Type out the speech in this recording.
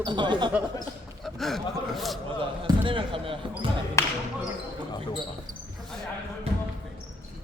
맞아. 한 세네 명 가면 한 명 안 아, 배고파.